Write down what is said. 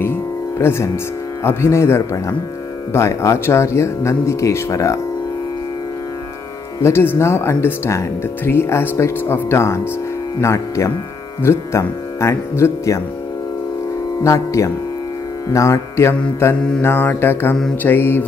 Presents Abhinaya Darpanam by Acharya Nandikeshwara. Let us now understand the three aspects of dance: Natyam, Nrittam and Nrityam. Natyam. Natyam tannatakam chaiva.